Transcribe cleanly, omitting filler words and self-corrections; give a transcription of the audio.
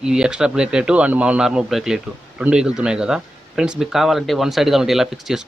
ఈ extra break light and మామూలు normal brake light రెండు ఎగులుతున్నాయి కదా ఫ్రెండ్స్. మీకు కావాలంటే వన్ సైడ్ కావాలంటే ఇలా ఫిక్స్ చేసుకో.